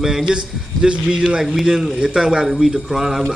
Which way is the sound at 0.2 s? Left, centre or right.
Right.